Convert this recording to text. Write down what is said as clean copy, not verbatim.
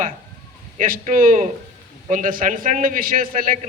ಎಷ್ಟು ಒಂದು ಸಣ್ಣ ಸಣ್ಣ ವಿಷಯ ಸಲಕ್.